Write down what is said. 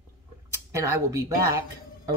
And I will be back.